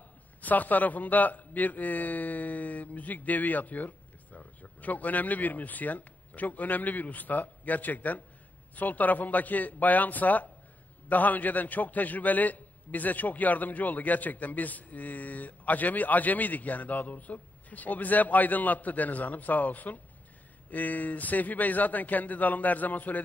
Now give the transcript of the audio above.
Sağ tarafında bir müzik devi yatıyor. Çok önemli bir müzisyen, çok önemli bir usta gerçekten. Sol tarafımdaki bayansa daha önceden çok tecrübeli, bize çok yardımcı oldu gerçekten. Biz acemiydik yani daha doğrusu. O bize hep aydınlattı Deniz Hanım sağ olsun. Seyfi Bey zaten kendi dalında her zaman söylediği.